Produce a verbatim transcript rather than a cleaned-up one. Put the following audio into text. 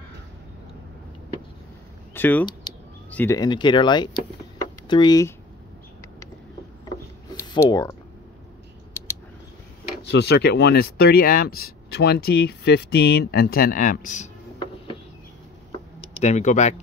Two, see the indicator light? Three, four. So circuit one is thirty amps, twenty, fifteen, and ten amps. Then we go back.